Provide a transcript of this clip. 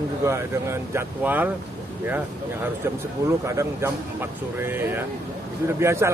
Juga dengan jadwal ya, yang harus jam 10, kadang jam 4 sore ya. Itu udah biasa.